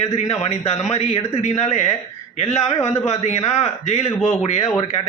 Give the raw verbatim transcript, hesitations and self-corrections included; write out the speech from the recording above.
எடுத்துக்கிட்டிங்கன்னா வனிதா, அந்த மாதிரி எடுத்துக்கிட்டிங்கனாலே எல்லாமே வந்து பார்த்தீங்கன்னா ஜெயிலுக்கு போகக்கூடிய ஒரு கேட்டகரி.